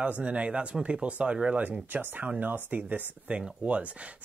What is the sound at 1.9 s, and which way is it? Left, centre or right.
Speech, right.